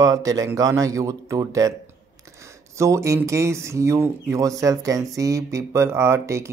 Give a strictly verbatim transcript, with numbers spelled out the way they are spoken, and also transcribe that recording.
Telangana youth to death. So in case you yourself can see, people are taking.